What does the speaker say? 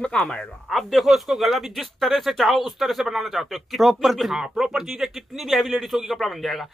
में काम आएगा। आप देखो इसको गला भी जिस तरह से चाहो उस तरह से बनाना चाहते हो, प्रॉपर, हाँ प्रॉपर चीज है, कितनी भी हैवी लेडीज होगी कपड़ा बन जाएगा।